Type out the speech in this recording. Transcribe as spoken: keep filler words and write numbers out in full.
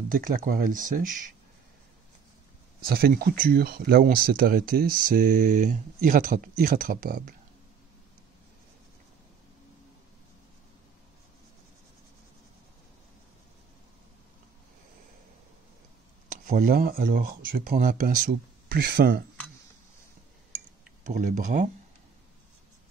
Dès que l'aquarelle sèche, ça fait une couture. Là où on s'est arrêté, c'est irrattrapable. Voilà, alors je vais prendre un pinceau plus fin pour les bras.